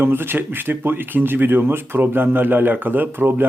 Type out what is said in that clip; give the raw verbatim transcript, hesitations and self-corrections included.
Videomuzu çekmiştik. Bu ikinci videomuz problemlerle alakalı. Problem